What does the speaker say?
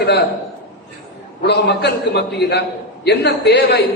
உலக மக்களுக்கு மத்தியில என்ன தேவை?